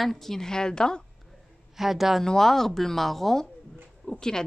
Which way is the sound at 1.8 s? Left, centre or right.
Centre.